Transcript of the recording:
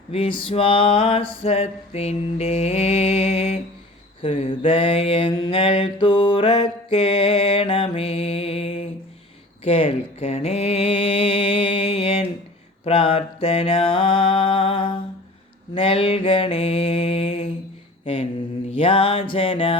വിശ്വാസത്തിന്റെ ഹൃദയങ്ങൾ തുറക്കേണമേ. കേൾക്കണേ എൻ പ്രാർത്ഥന, നൽകണേ എൻ യാചന.